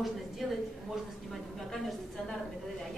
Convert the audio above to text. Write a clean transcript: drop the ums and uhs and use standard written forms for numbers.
Можно сделать, можно снимать двумя камерами стационарными и так далее. А